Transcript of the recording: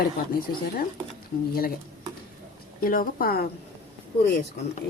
పడిపోతున్నాయి చూసారా. ఇలాగే ఈలోగా పూరి వేసుకుందాం.